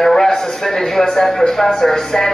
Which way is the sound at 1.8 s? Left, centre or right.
Centre.